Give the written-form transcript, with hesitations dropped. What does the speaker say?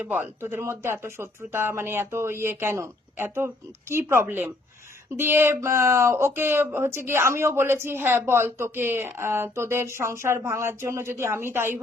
বল, তোদের মধ্যে এত শত্রুতা, মানে এত ইয়ে কেন, এত কি প্রবলেম? দিয়ে ওকে হচ্ছে গিয়ে আমিও বলেছি, হ্যাঁ বল, তোকে তোদের সংসার ভাঙার জন্য যদি আমি দায়ী।